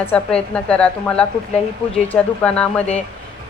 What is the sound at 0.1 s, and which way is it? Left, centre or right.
A woman's voice, centre.